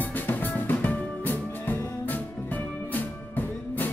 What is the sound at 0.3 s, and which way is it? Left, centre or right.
Music, left.